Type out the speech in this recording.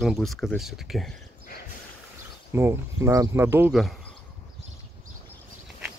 Будет сказать все-таки. Ну, надолго.